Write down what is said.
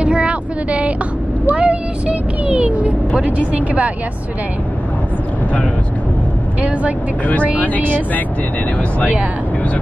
Her out for the day. Oh, why are you shaking? What did you think about yesterday? I thought it was cool. It was like the craziest. It was unexpected, and it was like, it was a